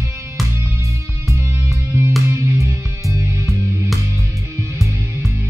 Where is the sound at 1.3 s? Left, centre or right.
Right.